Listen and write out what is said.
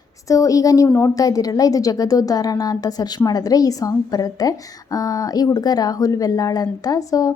So ಈಗ ನೀವು ನೋಡ್ತಾ ಇದ್ದೀರಲ್ಲ, ಇದು ಜಗದೋದ್ಧಾರಣ ಅಂತ ಸರ್ಚ್ ಮಾಡಿದ್ರೆ ಈ ಸಾಂಗ್ ಬರುತ್ತೆ. ಈ ಹುಡುಗ ರಾಹುಲ್ ವೆಲ್ಲಾಳ್ ಅಂತ. ಸೊ.